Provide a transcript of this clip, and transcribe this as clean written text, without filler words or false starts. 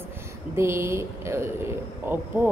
They oppose.